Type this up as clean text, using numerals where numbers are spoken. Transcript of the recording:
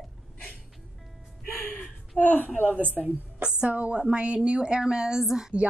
Oh, I love this thing. So my new Hermès